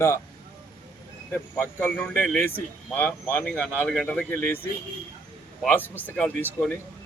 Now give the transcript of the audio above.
అంటే పక్కల నుండే లేచి మార్నింగ్ 4 గంటలకే లేచి పాస్ పుస్తకాలు తీసుకొని.